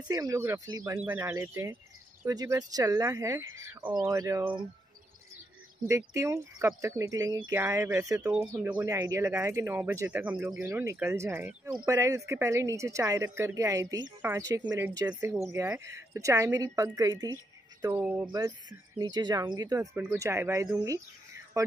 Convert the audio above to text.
ऐसे हम लोग रफली बन बना लेते हैं। तो जी बस चलना है और देखती हूँ कब तक निकलेंगे, क्या है। वैसे तो हम लोगों ने आइडिया लगाया कि 9 बजे तक हम लोग निकल जाएं। मैं ऊपर आई उसके पहले नीचे चाय रख करके आई थी, 5-1 मिनट जैसे हो गया है, तो चाय मेरी पक गई थी। तो बस नीचे जाऊंगी तो हस्बैंड को चाय वाय दूंगी। और